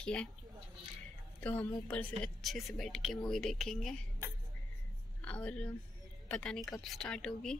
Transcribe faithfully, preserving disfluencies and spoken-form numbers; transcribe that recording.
है तो हम ऊपर से अच्छे से बैठ के मूवी देखेंगे और पता नहीं कब स्टार्ट होगी।